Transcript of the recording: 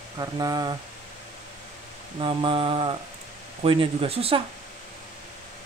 Karena nama koinnya juga susah.